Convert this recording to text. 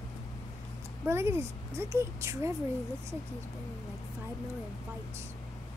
Bro, look at this. Look at Trevor. He looks like he's been in like 5 million fights.